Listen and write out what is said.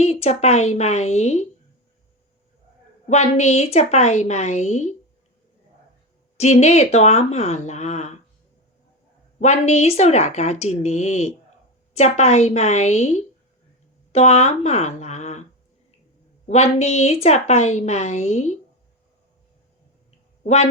จะไปไหม วันนี้จะไปไหม ဒီနေ့သွားမှာလား วันนี้ဆိုတာကဒီနေ့ จะไปไหม သွားမှာလား วันนี้จะไปไหม วัน